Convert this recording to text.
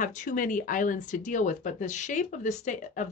Have too many islands to deal with, but the shape of the state of